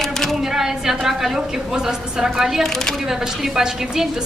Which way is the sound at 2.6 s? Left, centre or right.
Centre.